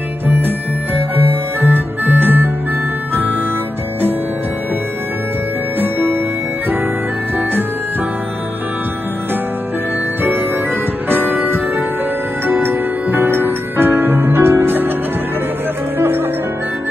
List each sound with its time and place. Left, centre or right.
0.3 s music: right
5.8 s music: right
11.1 s music: right
16.0 s music: right